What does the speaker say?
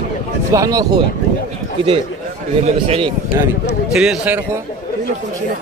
صباح النور خويا، كي داير؟ كي داير؟ لاباس عليك؟ هاني. تريد الخير أخويا؟